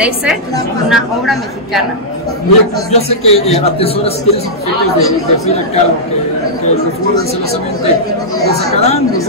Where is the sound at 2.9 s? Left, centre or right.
Centre.